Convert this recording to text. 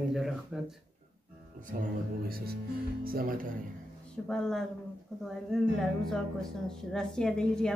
Rahmat. Salomat bo'lingsiz. Siz ham aytavering. Shu bolalarim, Xudoyim umrlari uzoq bo'lsin. Shu Rossiyada yurgan.